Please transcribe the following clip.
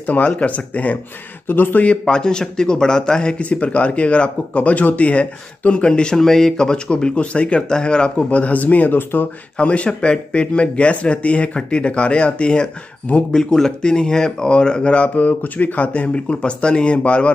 इस्तेमाल कर सकते हैं। तो दोस्तों ये पाचन शक्ति को बढ़ाता है। किसी प्रकार की अगर आपको कब्ज होती है तो उन कंडीशन में ये कब्ज को बिल्कुल सही करता है। अगर आपको बदहज़मी है दोस्तों, हमेशा पेट में गैस रहती है, खट्टी डकारें आती हैं, भूख बिल्कुल लगती नहीं है और अगर आप कुछ भी खाते हैं बिल्कुल पचता नहीं है, बार बार।